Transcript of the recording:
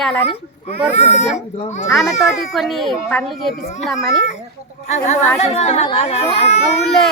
చేయాలని కోరుకుంటున్నాం. ఆమెతోటి కొన్ని పనులు చేపించుకుందామని ఆశిస్తున్నాం. మా ఊళ్ళో.